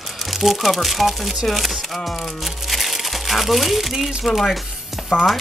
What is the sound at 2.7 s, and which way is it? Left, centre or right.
Speech, centre.